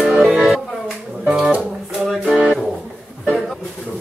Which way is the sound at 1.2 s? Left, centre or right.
Centre.